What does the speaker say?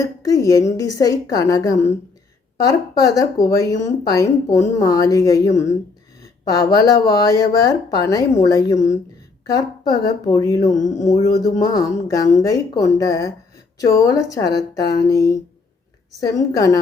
எண்டிசைக் கனகம் பற்பத குவையும் பைம்பொன் மாளிகையும் பவள வாயவர் பனைமுலையும் கற்பகப் பொழிலும் முழுதுமாம் கங்கை கொண்ட சோழ சரத்தானே.